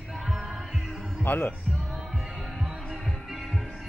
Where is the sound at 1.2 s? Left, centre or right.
Left.